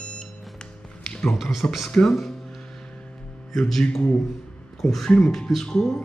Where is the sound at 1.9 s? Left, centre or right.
Centre.